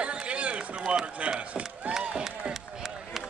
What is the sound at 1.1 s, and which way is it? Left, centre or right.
Speech, right.